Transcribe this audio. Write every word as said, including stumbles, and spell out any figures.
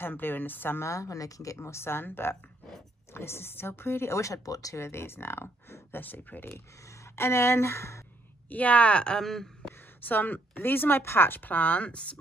Turn blue in the summer when they can get more sun, but this is so pretty. I wish I'd bought two of these now. They're so pretty. And then, yeah, um, so um, these are my patch plants.